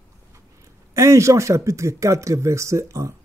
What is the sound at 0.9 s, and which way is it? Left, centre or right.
Speech, right.